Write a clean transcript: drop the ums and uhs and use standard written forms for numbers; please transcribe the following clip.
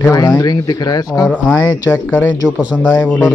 उड़ाएं ring दिख रहा है इसका। और आए चेक करें, जो पसंद आए वो ले।